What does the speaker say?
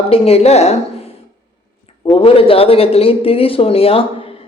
அப்படிங்கையில் ஒவ்வொரு ஜாதகத்துலேயும் திதி சூனியம்.